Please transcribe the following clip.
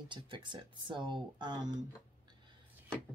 To fix it. So.